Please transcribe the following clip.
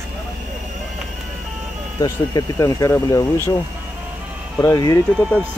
Так что капитан корабля вышел проверить вот это все.